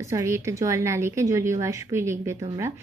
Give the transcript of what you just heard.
Sorry, এটা জল না লিখে জলীয় বাষ্পই লিখবে তোমরা।